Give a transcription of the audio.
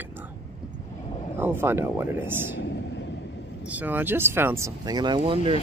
I'll find out what it is. So I just found something, and I wonder if